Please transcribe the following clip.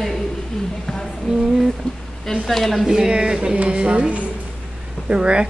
And here is the